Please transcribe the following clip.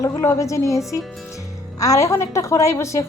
আলুগুলো ভেজে নিয়েছি। আর এখন একটা কড়াই বসিয়ে।